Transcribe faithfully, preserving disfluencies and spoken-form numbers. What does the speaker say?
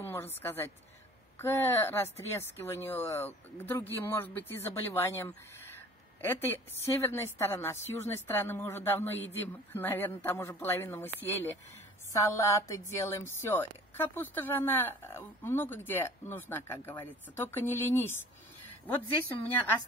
Можно сказать, к растрескиванию, к другим, может быть, и заболеваниям. Это северная сторона. С южной стороны мы уже давно едим. Наверное, там уже половину мы съели. Салаты делаем, все. Капуста же она много где нужна, как говорится. Только не ленись. Вот здесь у меня